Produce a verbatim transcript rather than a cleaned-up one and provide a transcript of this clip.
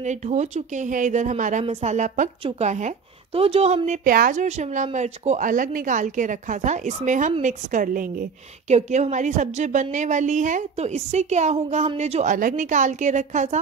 Minute हो चुके हैं, इधर हमारा मसाला पक चुका है। तो जो हमने प्याज और शिमला मिर्च को अलग निकाल के रखा था इसमें हम मिक्स कर लेंगे, क्योंकि अब हमारी सब्जी बनने वाली है। तो इससे क्या होगा, हमने जो अलग निकाल के रखा था।